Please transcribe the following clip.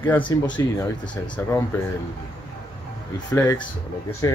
Quedan sin bocina, ¿viste? Se rompe el flex o lo que sea.